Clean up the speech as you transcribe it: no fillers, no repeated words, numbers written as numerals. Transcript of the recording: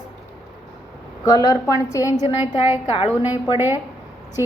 Colour પણ change નહીં થાય, કાળું નહીં પડે.